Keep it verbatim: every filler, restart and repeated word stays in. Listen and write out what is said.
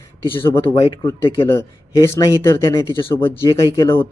तिच्यासोबत वाईट कृत्य केलं. हेच नाही तर त्याने तिच्यासोबत जे काही केलं होतं.